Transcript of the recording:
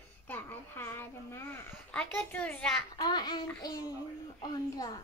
Dad had a map. I could do that. And in on the.